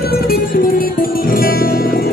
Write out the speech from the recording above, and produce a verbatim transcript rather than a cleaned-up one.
(no speech)